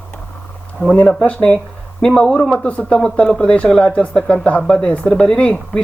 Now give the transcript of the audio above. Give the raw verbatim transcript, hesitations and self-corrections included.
ಮುಂದಿನ ಪ್ರಶ್ನೆ, ನಿಮ್ಮ ಊರು ಮತ್ತು ಸುತ್ತಮುತ್ತಲು ಪ್ರದೇಶಗಳ ಆಚರಿಸ್ತಕ್ಕಂಥ ಹಬ್ಬದ ಹೆಸರು ಬರೀರಿ.